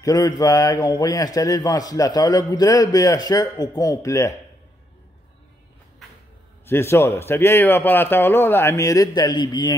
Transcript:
Creux de vague, on va y installer le ventilateur. Le Goudrel BHE au complet. C'est ça, là. Ce vieil évaporateur-là, là, elle mérite d'aller bien.